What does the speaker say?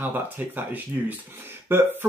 How that Take That is used. But from